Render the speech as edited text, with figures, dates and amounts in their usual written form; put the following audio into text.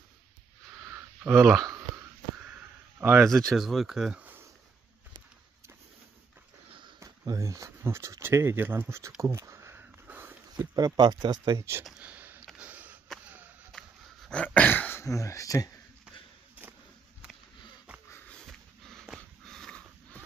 Ăla. Aia ziceți voi că nu știu ce e de la nu știu cum. E prea partea asta aici. Știi?